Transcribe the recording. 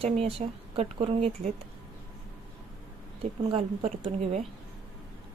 मी अशा कट करून घेतलेत, ते पण घालून परतून घेऊया.